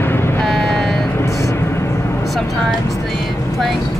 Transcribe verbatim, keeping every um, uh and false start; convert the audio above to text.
And sometimes the playing